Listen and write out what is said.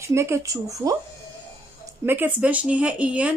كما كتشوفوا ما كتبانش نهائيا.